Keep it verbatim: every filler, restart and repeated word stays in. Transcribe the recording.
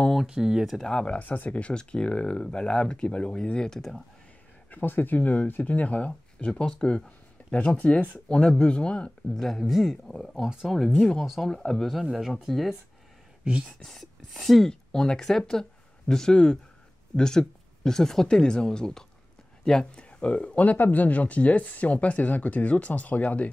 qui, et cetera. Voilà, ça c'est quelque chose qui est euh, valable, qui est valorisé, et cetera. Je pense que c'est une, c'est une erreur. Je pense que la gentillesse, on a besoin de la vie ensemble, vivre ensemble a besoin de la gentillesse si on accepte de se, de se, de se frotter les uns aux autres. Bien, euh, on n'a pas besoin de gentillesse si on passe les uns à côté des autres sans se regarder.